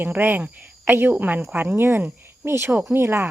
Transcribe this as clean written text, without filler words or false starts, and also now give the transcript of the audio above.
ข็งแรง อายุมั่นขวัญยืน มีโชคมีลาภ